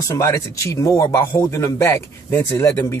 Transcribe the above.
Somebody to cheat more by holding them back than to let them be